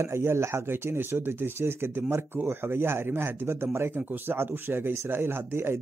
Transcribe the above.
Ayaa la xaqiijiyay inay soo dejisay kadib markii uu xogayaha arrimaha dibadda Maraykanka uu si cad u sheegay Israa'iil haddii ay.